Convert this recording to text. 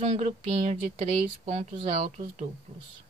Um grupinho de 3 pontos altos duplos.